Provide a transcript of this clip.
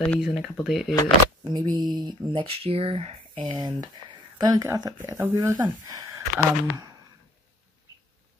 Studies in a couple days, maybe next year, and I thought that would be really fun.